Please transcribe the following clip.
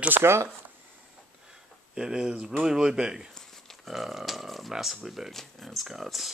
Just got. It is really, really big. Massively big. And it's got